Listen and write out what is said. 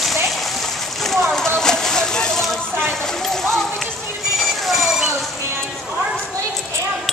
You are welcome to come sit alongside the pool wall. We just need to make sure all those hands, arms, legs, and